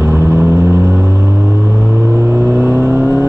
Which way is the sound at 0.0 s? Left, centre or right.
Right.